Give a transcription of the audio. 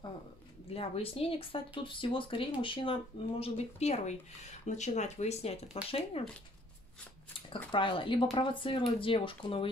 Для выяснения, кстати, тут всего скорее мужчина может быть первый начинать выяснять отношения, как правило, либо провоцирует девушку на